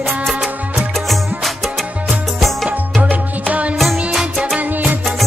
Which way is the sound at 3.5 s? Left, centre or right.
Right.